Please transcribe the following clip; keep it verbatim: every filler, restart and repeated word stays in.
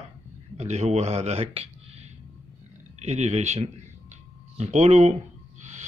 اللي هو هذا هك elevation، نقولوا.